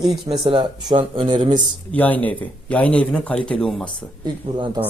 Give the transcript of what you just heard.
İlk mesela şu an önerimiz Yayın evi. Yayın evinin kaliteli olması. İlk buradan tamam.